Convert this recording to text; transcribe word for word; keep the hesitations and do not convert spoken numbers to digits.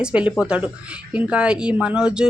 వెళ్ళిపోతాడు. ఇంకా ఈ మనోజ్.